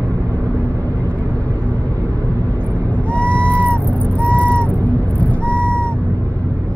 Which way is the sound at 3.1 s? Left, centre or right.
Centre.